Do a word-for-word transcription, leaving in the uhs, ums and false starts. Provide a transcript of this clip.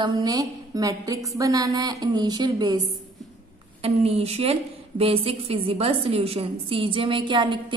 हमने मैट्रिक्स बनाना है initial base initial basic feasible solution. C J में क्या लिखते?